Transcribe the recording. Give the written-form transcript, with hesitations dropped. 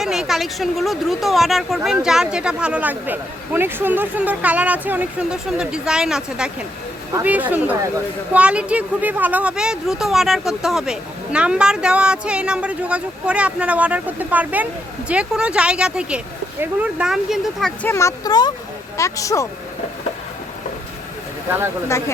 এই কালেকশনগুলো দ্রুত অর্ডার করবেন, যার যেটা ভালো লাগবে। অনেক সুন্দর সুন্দর কালার আছে, অনেক সুন্দর সুন্দর ডিজাইন আছে, দেখেন খুবই সুন্দর, কোয়ালিটি খুবই ভালো হবে। দ্রুত অর্ডার করতে হবে। নাম্বার দেওয়া আছে, এই নাম্বারে যোগাযোগ করে আপনারা অর্ডার করতে পারবেন যে কোনো জায়গা থেকে। এগুলোর দাম কিন্তু থাকছে মাত্র 100। দেখেন।